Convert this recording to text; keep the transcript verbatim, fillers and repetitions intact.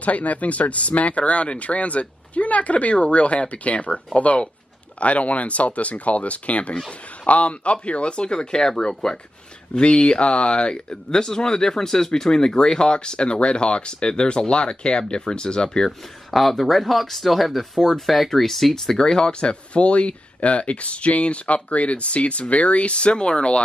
Tight and that thing starts smacking around in transit, you're not gonna be a real happy camper. Although, I don't wanna insult this and call this camping. Um, up here, let's look at the cab real quick. The, uh, this is one of the differences between the Greyhawks and the Redhawks. There's a lot of cab differences up here. Uh, the Redhawks still have the Ford factory seats. The Greyhawks have fully uh, exchanged, upgraded seats, very similar in a lot.